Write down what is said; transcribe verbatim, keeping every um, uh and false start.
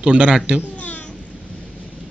तोंडावर हात ठेव.